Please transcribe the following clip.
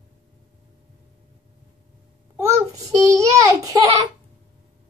Whoopsie.